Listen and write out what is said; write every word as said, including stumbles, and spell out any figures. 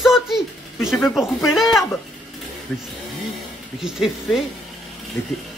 Sorti. Mais c'est fait pour couper l'herbe. Mais c'est qui? Mais qu'est-ce que t'es fait? Mais t'es...